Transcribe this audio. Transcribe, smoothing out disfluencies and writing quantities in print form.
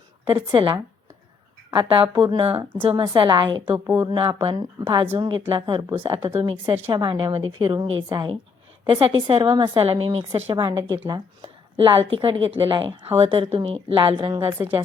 तर चला, आता पूर्ण जो मसाला आहे तो पूर्ण आपण भाजून घेतला खरपूस. आता तो मिक्सरच्या भांड्यामध्ये फिरून घ्यायचा आहे. त्यासाठी सर्व मसाला मी मिक्सरच्या भांड्यात घेतला. लाल तिखट घेतलेला आहे. हवं तर तुम्ही लाल रंगाचं जास्त.